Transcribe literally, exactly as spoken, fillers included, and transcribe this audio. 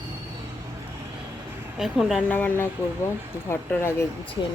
এখন রান্না বান্না করব, ঘরটার আগে গুছিয়ে।